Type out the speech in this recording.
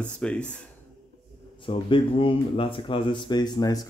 Space. So big room, lots of closet space, nice.